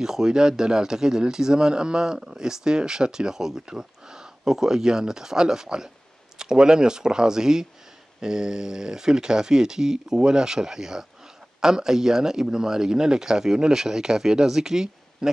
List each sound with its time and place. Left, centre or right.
0.0 s speech: centre